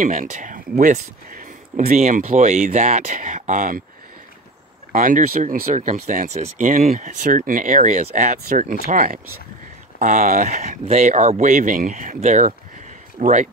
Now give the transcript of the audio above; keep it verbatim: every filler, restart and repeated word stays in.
With the employee that um, under certain circumstances, in certain areas, at certain times, uh, they are waiving their right.